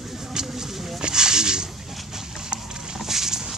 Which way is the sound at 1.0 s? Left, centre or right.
Centre.